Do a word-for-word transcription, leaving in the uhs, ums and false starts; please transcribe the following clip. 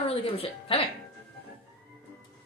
Really give a shit. Come here.